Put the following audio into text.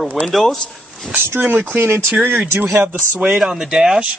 Windows. Extremely clean interior. You do have the suede on the dash.